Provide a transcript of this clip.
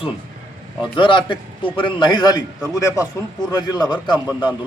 जर अटक तोपर्यंत नाही झाली तर उद्यापासून पूर्ण जिल्हाभर काम बंद आंदोलन.